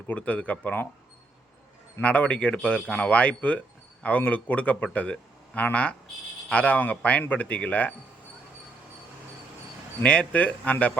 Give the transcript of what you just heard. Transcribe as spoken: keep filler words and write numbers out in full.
கொடுத்ததுக்கப்புறம் நடவடிக்கை எடுப்பதற்கான வாய்ப்பு அவங்களுக்கு கொடுக்கப்பட்டது. ஆனால் அதை அவங்க பயன்படுத்திக்கல. நேற்று அந்த.